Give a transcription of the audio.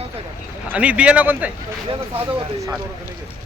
आणि बियाणं कोणतं आहे?